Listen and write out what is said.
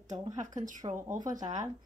Don't have control over that.